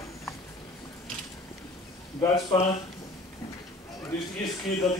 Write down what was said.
Buitenspaar. Dit is de eerste keer dat